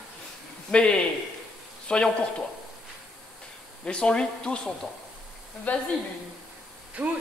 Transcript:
Mais soyons courtois. Laissons-lui tout son temps. Vas-y, Lune. Tout.